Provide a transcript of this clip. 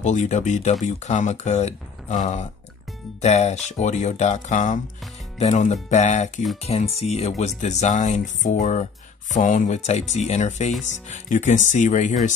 www.comica-audio.com. Then on the back, you can see it was designed for phone with Type-C interface. You can see right here it